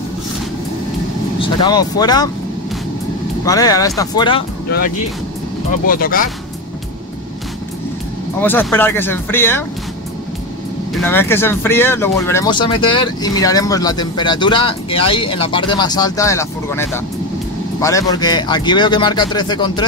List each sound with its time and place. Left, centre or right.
1.4 s speech: centre
3.4 s speech: centre
4.6 s speech: left
8.4 s speech: centre
11.0 s speech: centre